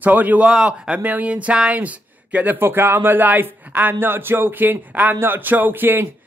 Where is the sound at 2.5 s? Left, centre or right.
Right.